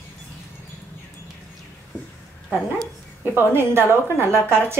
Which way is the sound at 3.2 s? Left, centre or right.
Right.